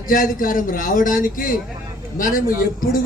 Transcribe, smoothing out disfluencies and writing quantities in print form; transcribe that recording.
రాజ్యాధికారం రావడానికి మనము ఎప్పుడు.